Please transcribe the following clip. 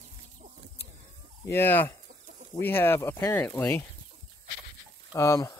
Yeah, we have apparently